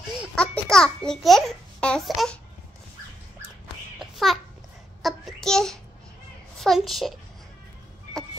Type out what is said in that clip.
Apika, लेकिन ऐसे आपके फंक्शन।